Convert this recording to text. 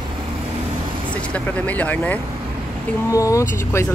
Acho que dá pra ver melhor, né? Tem um monte de coisa.